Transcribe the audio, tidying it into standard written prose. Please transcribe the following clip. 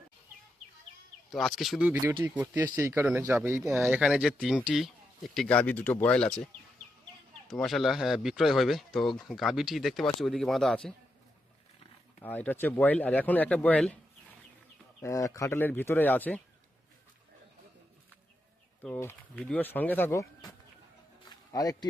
তো আজকে শুধু ভিডিওটি করতে এসেছি এই কারণে যে এখানে যে তিনটি, একটি গাভী দুটো বয়েল আছে, তো মাশাআল্লাহ হ্যাঁ বিক্রয় হবে। তো গাভীটি দেখতে পাচ্ছি ওইদিকে বাঁধা আছে, আর এটা হচ্ছে বয়েল। আর এখন একটা বয়েল খাটালের ভিতরে আছে। তো ভিডিওর সঙ্গে থাকো। আর একটি।